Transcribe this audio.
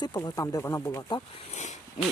Сипала там, де вона була, так?